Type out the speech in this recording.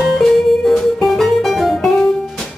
(no speech)